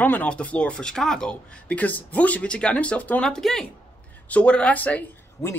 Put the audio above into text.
Drummond off the floor for Chicago because Vucevic had gotten himself thrown out the game. So what did I say? We